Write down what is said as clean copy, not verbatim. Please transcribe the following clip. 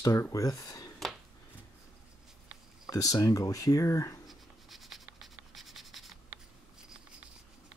Start with this angle here.